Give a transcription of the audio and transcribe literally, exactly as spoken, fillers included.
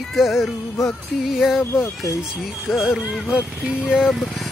करू भक्ति अब, कैसी करू भक्ति अब।